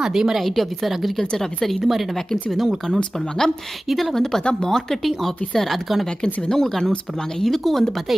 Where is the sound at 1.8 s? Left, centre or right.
Centre.